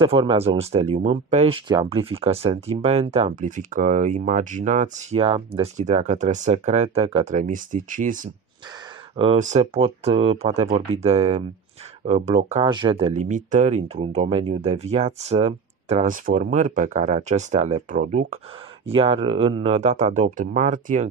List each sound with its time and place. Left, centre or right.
0.0 s speech: centre
18.9 s speech: right